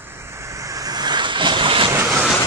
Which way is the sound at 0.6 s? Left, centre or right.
Right.